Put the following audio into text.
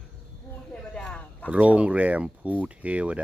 ภูเทวดา โรงแรมภูเทวด